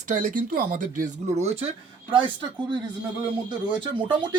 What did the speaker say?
স্টাইলে কিন্তু আমাদের ড্রেসগুলো রয়েছে। প্রাইসটা খুবই রিজনেবলের মধ্যে রয়েছে মোটামুটি।